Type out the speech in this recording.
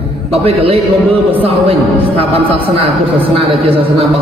ដល់ពេលកលេចមកមើលព្រះសង្ឃវិញ ស្ថាប័នសាសនាពុទ្ធសាសនាដែលជាសាសនារបស់